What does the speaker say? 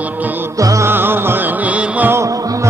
تو دامن مولا.